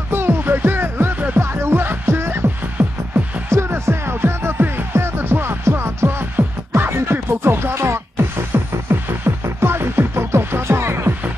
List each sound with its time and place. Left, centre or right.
0.1 s music: right
1.4 s music: right